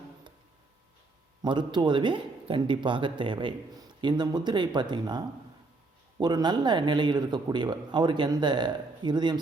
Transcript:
மருத்துவ உதவி கண்டிப்பாக தேவை. இந்த முத்திரை பார்த்திங்கன்னா ஒரு நல்ல நிலையில் இருக்கக்கூடியவர், அவருக்கு எந்த இருதயம்.